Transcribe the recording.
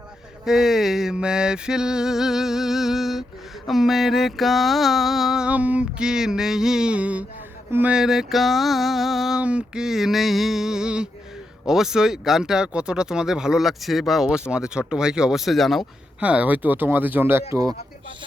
এ মেহফিল মেরে কাম কি নেই, মেরে কাম কি নেই। অবশ্যই গানটা কতটা তোমাদের ভালো লাগছে বা অবশ্যই তোমাদের ছোট্ট ভাইকে অবশ্যই জানাও। হ্যাঁ, হয়তো তোমাদের জন্য একটু।